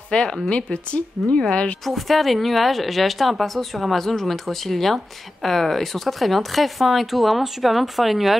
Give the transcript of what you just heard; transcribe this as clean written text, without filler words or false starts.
Faire mes petits nuages. Pour faire les nuages, j'ai acheté un pinceau sur Amazon, je vous mettrai aussi le lien. Ils sont très très bien, très fins et tout, vraiment super bien pour faire les nuages.